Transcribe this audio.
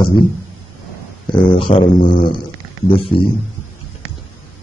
Bi xaaral ma def fii.